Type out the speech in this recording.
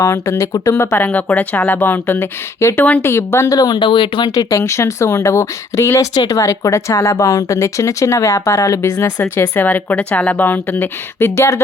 బాగుంటుంది. కుటుంబ పరంగా కూడా చాలా బాగుంటుంది. ఎటువంటి ఇబ్బందులు ఉండవు, ఎటువంటి టెన్షన్స్ ఉండవు. రియల్ ఎస్టేట్ వారికి కూడా చాలా బాగుంటుంది. చిన్న చిన్న వ్యాపారాలు, బిజినెస్లు చేసే వారికి కూడా చాలా బాగుంటుంది. విద్యార్థులు.